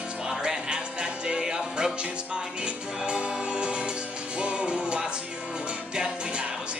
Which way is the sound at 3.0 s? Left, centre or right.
Right.